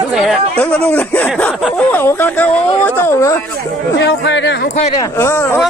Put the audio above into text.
ตึงสะดุ้ง โอ้ เอาคัก โอ้ เจ้าเหรอ นี่ของข้อยเนี่ย ของข้อยเนี่ย เออ